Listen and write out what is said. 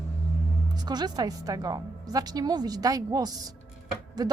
Skorzystaj z tego. Zacznij mówić, daj głos.